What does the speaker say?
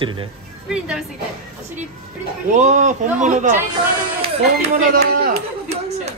てるね。プリン食べ過ぎてお尻プリプリ。おお、本物だ。本物だ。